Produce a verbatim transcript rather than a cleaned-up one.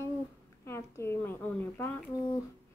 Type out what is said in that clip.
After my owner bought me.